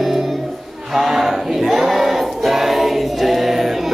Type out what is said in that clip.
Happy birthday, dear.